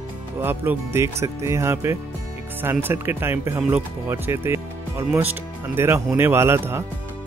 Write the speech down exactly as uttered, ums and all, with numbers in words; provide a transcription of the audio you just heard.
तो आप लोग देख सकते हैं यहाँ पे एक सनसेट के टाइम पे हम लोग पहुँचे थे, ऑलमोस्ट अंधेरा होने वाला था।